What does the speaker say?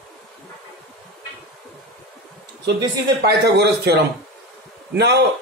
So this is a Pythagoras theorem. Now